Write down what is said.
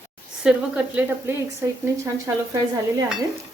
सर्व कटलेट आपले एक साईडने छान शॅलो फ्राय झालेले आहेत.